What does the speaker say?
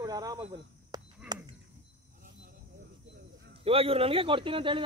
ಆರಾಮಾಗಿ ಬನ್ನಿ. ಇವಾಗ ಇವ್ರು ನನಗೆ ಕೊಡ್ತೀನಿ ಅಂತ ಹೇಳಿ.